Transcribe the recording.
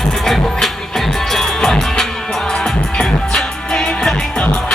ไม่เคยว่าผิดไม่เคยจะเจอใครดีกว่าคือทำให้ใครต่อ